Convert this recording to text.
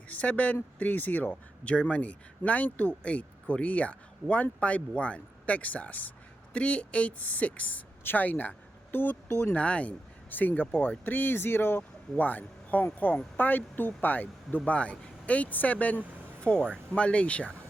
730, Germany, 928, Korea, 151, Texas, 386, China, 229, Singapore, 301, Hong Kong, 525, Dubai, 874, Malaysia.